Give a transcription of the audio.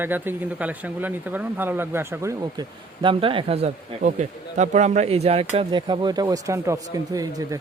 জায়গা থেকে কিন্তু কালেকশনগুলো নিতে পারবেন, ভালো লাগবে আশা করি। ওকে, দামটা 1000। ওকে, তারপর আমরা এই যে আরেকটা দেখাবো, এটা ওয়েস্টার্ন টপস কিন্তু, এই যে।